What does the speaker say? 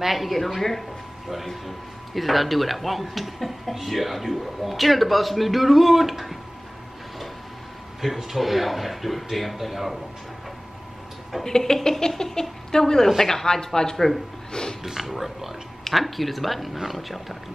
Matt, you getting over here? Do I need to? He says, I'll do what I want. Yeah, I do what I want. You're not the boss of me, do what I want. Pickles told me I don't have to do a damn thing I don't want to. Don't we look like a hodgepodge group? This is a rough bunch. I'm cute as a button. I don't know what y'all talking about.